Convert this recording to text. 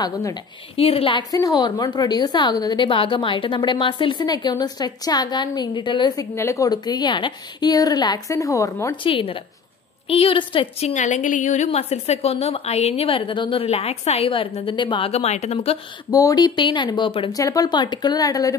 ആകുന്നുണ്ട്. ഈ relaxin hormone produce ആകുന്നതിന്റെ ഭാഗമായിട്ട് നമ്മുടെ മസിൽസിനൊക്കെ ഒന്ന് സ്ട്രെച്ച് ആകാൻ വേണ്ടിയിട്ടുള്ള ഒരു സിഗ്നൽ കൊടുക്കുകയാണ് ഈ ഒരു റിലാക്സിൻ ഹോർമോൺ ചെയ്യുന്നത്. ഈ ഒരു സ്ട്രെച്ചിങ് അല്ലെങ്കിൽ ഈ ഒരു മസിൽസ് ഒക്കെ ഒന്ന് അയഞ്ഞു വരുന്നത്, ഒന്ന് റിലാക്സ് ആയി വരുന്നതിന്റെ ഭാഗമായിട്ട് നമുക്ക് ബോഡി പെയിൻ അനുഭവപ്പെടും. ചിലപ്പോൾ പർട്ടിക്കുലർ ആയിട്ടുള്ള ഒരു